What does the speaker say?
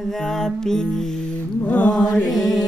Pi.